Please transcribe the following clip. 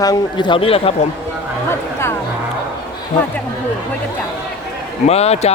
ทางอยู่แถวนี้แหละครับผม มาจาก มาจากอำเภอห้วยกระเจ้า มาจาก